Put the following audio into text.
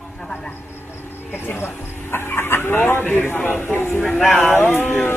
Kecil kok.